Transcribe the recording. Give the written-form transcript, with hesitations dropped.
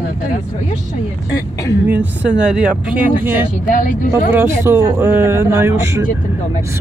Więc sceneria pięknie, po prostu no już.